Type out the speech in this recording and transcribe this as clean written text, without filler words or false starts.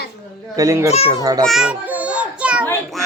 कलिंगडच्या झाडात होय.